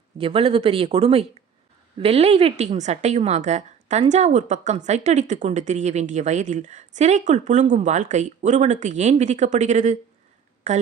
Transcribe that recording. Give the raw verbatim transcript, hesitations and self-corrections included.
எவ்வளவு பெரிய கொடுமை! வெள்ளை வேட்டியும் சட்டையுமாக தஞ்சாவூர் பக்கம் சைட்டடித்துக் கொண்டு திரிய வேண்டிய வயதில் சிறைக்குள் புழுங்கும் வாழ்க்கை ஒருவனுக்கு ஏன் விதிக்கப்படுகிறது?